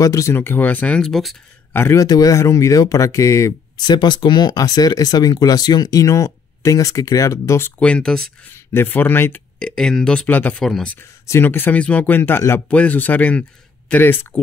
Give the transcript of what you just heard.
4, sino que juegas en Xbox. Arriba te voy a dejar un video para que sepas cómo hacer esa vinculación y no tengas que crear dos cuentas de Fortnite en dos plataformas, sino que esa misma cuenta la puedes usar en 3,